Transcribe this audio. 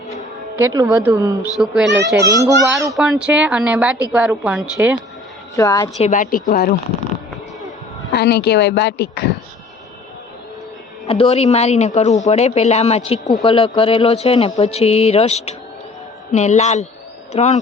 કેટલું બધું સૂકવેલું છે. રીંગુ વાળું પણ છે અને બાટિક વાળું પણ છે. જો આ છે બાટિક વાળું, આને કહેવાય બાટિક. આ દોરી મારીને કરવું પડે. પહેલાં આમાં ચીકુ કલર કરેલો છે ને પછી રસ્ટ ને લાલ, ત્રણ.